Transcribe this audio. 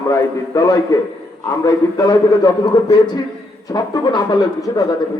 আমরা এই বিদ্যালয় থেকে যতটুকু পেয়েছি সবটুকু না পারলেও কিছুটা যাতে।